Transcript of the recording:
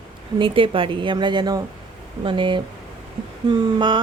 নিতে পারি, আমরা যেন মানে মা।